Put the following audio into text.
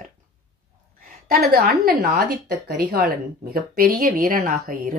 தனது அண்ணன் ஆதித்த கரிகாலன் மிகப்பெரிய வீரனாக